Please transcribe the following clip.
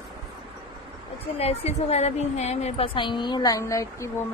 अच्छा, लेसेस वगैरह भी हैं मेरे पास आई हुई हैं लाइमलाइट की, वो।